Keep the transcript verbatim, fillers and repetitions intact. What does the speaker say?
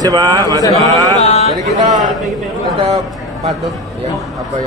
Pak, makasih Pak. Jadi kita tetap patuh ya apa.